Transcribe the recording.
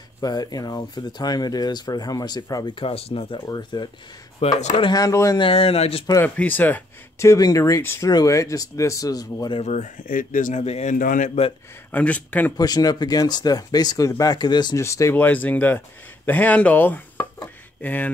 But, you know, for the time it is, for how much it probably costs, it's not that worth it. But it's got a handle in there, and I just put a piece of tubing to reach through it. Just this is whatever. It doesn't have the end on it, but I'm just kind of pushing up against the basically the back of this and just stabilizing the handle. And